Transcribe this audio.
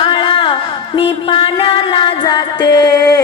बाळा, मी पाण्याला जाते.